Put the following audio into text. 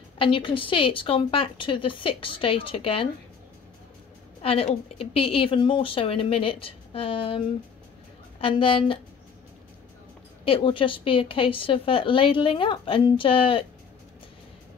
And you can see it's gone back to the thick state again, and it will be even more so in a minute. And then it will just be a case of ladling up, and